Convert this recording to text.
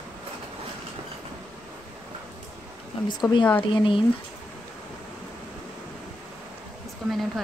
अब इसको भी आ रही है नींद, इसको मैंने उठाया।